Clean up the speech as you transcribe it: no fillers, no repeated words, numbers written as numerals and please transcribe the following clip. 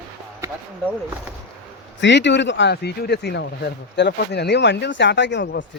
Seat ഊരി, ആ seat ഊരിയ സീനാവും ചിലപ്പോൾ സീനാ. നീ വണ്ടി ഒന്ന് സ്റ്റാർട്ടാക്കി നോക്ക് ഫസ്റ്റ്.